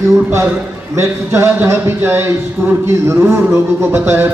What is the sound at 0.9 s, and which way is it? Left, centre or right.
A man's voice, right.